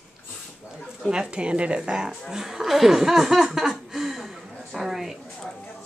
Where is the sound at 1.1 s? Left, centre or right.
Centre.